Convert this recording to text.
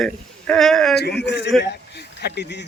Zoom করেছে দেখ, ফাটিয়ে দিয়েছি।